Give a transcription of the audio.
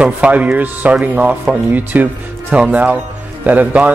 From 5 years starting off on YouTube till now that I've